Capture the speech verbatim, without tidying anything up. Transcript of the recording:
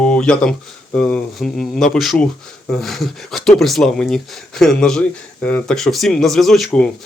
Я там е, напишу, е, хто прислав мені ножи. Е, так що всім на зв'язочку.